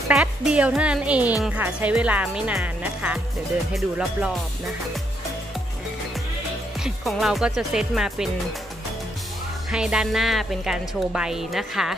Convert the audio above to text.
แป๊บเดียวเท่านั้นเองค่ะ ใช้เวลาไม่นานนะคะ เดี๋ยวเดินให้ดูรอบๆนะคะ ของเราก็จะเซตมาเป็น ให้ด้านหน้าเป็นการโชว์ใบนะคะ